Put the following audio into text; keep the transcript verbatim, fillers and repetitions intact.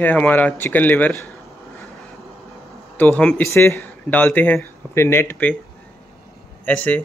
है हमारा chicken liver, तो हम इसे डालते हैं अपने नेट पे ऐसे।